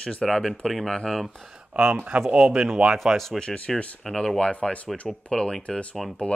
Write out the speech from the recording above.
That I've been putting in my home have all been Wi-Fi switches. Here's another Wi-Fi switch. We'll put a link to this one below.